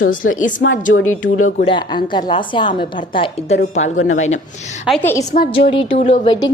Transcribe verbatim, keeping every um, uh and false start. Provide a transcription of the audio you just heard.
షోస్లో ఇస్మార్ట్ జోడీ టూలో కూడా యాంకర్ లాస్య, ఆమె భర్త ఇద్దరు పాల్గొన్నవైన. అయితే ఇస్మార్ట్ జోడీ టూలో వెడ్డింగ్.